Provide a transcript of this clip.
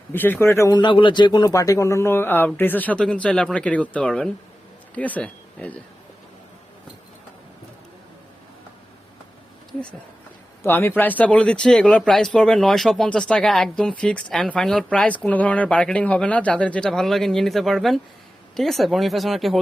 বিশেষ করে এটা ওড়নাগুলো যে কোনো বাটিক অন্যান্য ড্রেসের সাথেও কিন্তু চাইলে আপনারা ক্যারি করতে পারবেন, ঠিক আছে? এই যে, ঠিক আছে। তো আমি প্রাইসটা বলে দিচ্ছি, এগুলোর প্রাইস পড়বে 950 টাকা, একদম fixed and final price, কোনো ধরনের বার্গেনিং হবে না। যাদের যেটা ভালো লাগে নিয়ে নিতে পারবেন, ঠিক আছে? বর্ণিল ফ্যাশন একটি।